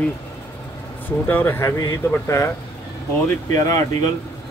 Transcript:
Suit है और heavy ही दुपट्टा है, बहुत ही प्यारा आर्टिकल।